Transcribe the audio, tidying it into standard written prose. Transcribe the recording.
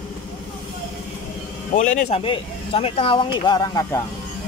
Mulai ini sampai tengah wengi barang kadang.